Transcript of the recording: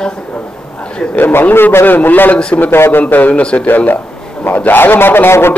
ಮಂಗಳೂರು ಬರೀ ಮುಲ್ಲಾಲಕ್ಕೆ ಸೀಮಿತವಾದಂಥ ಯೂನಿವರ್ಸಿಟಿ ಅಲ್ಲ, ಜಾಗ ಮಾತ್ರ ನಾವು ಕೊಟ್ಟು.